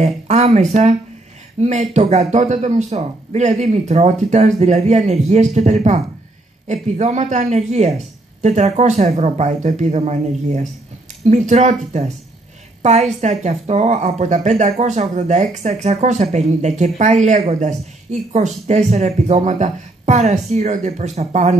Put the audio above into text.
Άμεσα με τον κατώτατο μισθό, δηλαδή μητρότητας, δηλαδή ανεργίας κτλ. Επιδόματα ανεργίας, 400 ευρώ πάει το επίδομα ανεργίας. Μητρότητας, πάει στα κι αυτό από τα 586 στα 650 και πάει λέγοντας 24 επιδόματα παρασύρονται προς τα πάνω.